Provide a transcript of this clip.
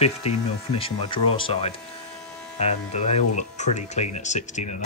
15mm finish on my drawer side, and they all look pretty clean at 16.5